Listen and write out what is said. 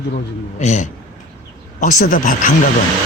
늘어진 거. 예. 왁스다 감각은.